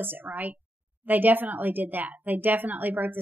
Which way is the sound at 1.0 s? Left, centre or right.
Right.